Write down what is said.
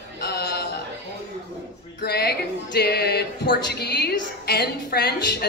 Greg did Portuguese and French.